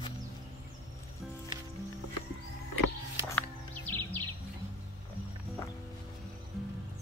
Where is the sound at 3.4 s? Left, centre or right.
Centre.